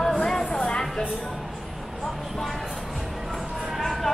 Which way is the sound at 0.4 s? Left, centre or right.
Left.